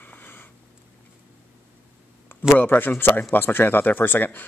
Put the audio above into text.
Royal Oppression. Sorry, lost my train of thought there for a second.